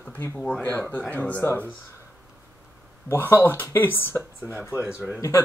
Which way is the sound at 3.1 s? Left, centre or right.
Left.